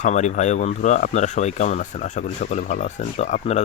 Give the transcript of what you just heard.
খামারি ভাই ও বন্ধুরা, আপনারা সবাই কেমন আছেন? আশা করি সকলে ভালো আছেন। তো আপনারা